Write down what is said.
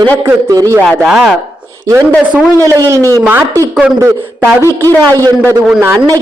எனக்கு தெரியாதா? எந்த சூழ்நிலையில் நீ மாட்டிக்கொண்டு தவிக்கிறாய் என்பது உன் அன்னை.